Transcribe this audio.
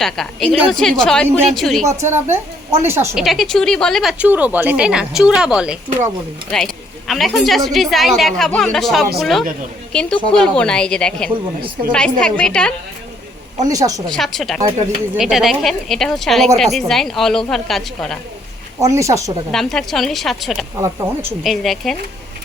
টাকা। এগুলো হচ্ছে জয়পুরি চুড়ি। পাচ্ছেন আপনি অনলি 700। এটাকে চুড়ি বলে বা চুরো বলে, তাই না? চূড়া বলে। চূড়া বলে। রাইট। আমরা এখন জাস্ট ডিজাইন দেখাবো, আমরা সবগুলো কিন্তু খুলবো না। এই যে দেখেন, খুলবো না। প্রাইস থাকবে এটার অনলি 700 টাকা। 700 টাকা। আরেকটা ডিজাইন। এটা দেখেন, এটা হচ্ছে আরেকটা design, all over কাজ করা। অনলি 700 টাকা। দাম থাকছে অনলি 700 টাকা। কালারটা অনেক সুন্দর। এই দেখেন।